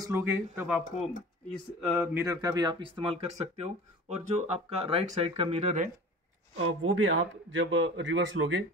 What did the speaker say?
लोगे तब आपको इस मिरर का भी आप इस्तेमाल कर सकते हो। और जो आपका राइट साइड का मिरर है वो भी आप जब रिवर्स लोगे।